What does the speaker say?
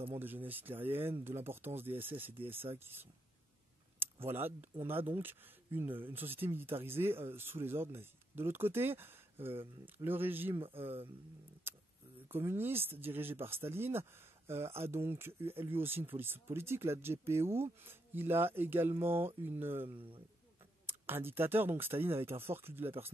Notamment des jeunesses hitlériennes, de l'importance des SS et des SA qui sont... Voilà, on a donc une société militarisée sous les ordres nazis. De l'autre côté, le régime communiste dirigé par Staline a donc lui aussi une police politique, la GPU. Il a également un dictateur, donc Staline avec un fort culte de la personnalité.